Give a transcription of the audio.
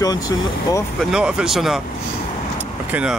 Johnson off, but not if it's on a kind of